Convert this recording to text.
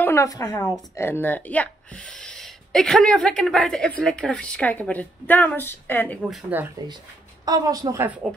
Afgehaald. En ja, ik ga nu even lekker naar buiten. Even lekker even kijken bij de dames. En ik moet vandaag deze afwas nog even op.